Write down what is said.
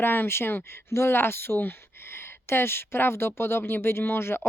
Wybrałem się do lasu. Też prawdopodobnie być może.